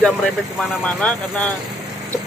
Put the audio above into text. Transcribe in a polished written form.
Tidak merembet kemana-mana karena cepat.